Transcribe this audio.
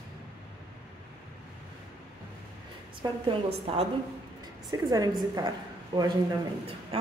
Espero que tenham gostado. Se quiserem visitar o agendamento, é